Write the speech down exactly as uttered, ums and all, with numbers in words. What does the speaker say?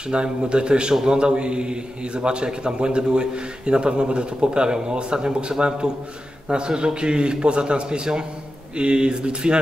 Przynajmniej będę to jeszcze oglądał i, i zobaczę, jakie tam błędy były i na pewno będę to poprawiał. No, ostatnio boksowałem tu na Suzuki poza transmisją i z Litwinem.